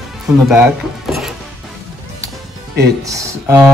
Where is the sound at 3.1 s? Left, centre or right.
Centre.